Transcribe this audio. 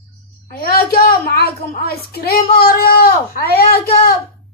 حياكم، معاكم ايس كريم اوريو، حياكم.